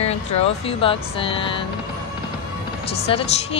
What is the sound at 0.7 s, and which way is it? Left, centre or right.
Speech, centre.